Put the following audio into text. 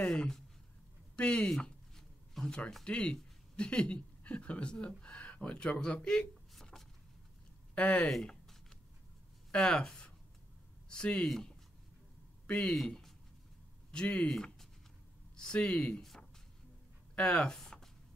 A, B, I'm sorry, D, D. I messed it up. I went treble clef, E, A, F, C, B, G, C, F.